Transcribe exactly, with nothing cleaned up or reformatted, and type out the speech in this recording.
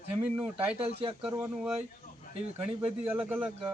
જમીનનું title check કરવાનું હોય, એવી ઘણી બધી અલગ અલગ.